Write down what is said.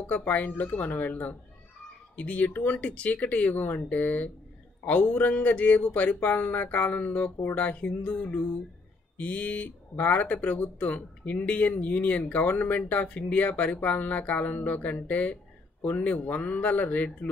ఒక పాయింట్లోకి మనం వెళ్దాం. ఇది ఎటువంటి చీకటి యుగం అంటే, ఔరంగజేబు పరిపాలనా కాలంలో కూడా హిందువులు ఈ భారత ప్రభుత్వం Indian Union Government of India పరిపాలనా కాలంలో కంటే కొన్ని వందల రెట్లు.